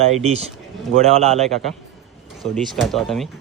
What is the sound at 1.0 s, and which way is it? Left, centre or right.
Speech, right.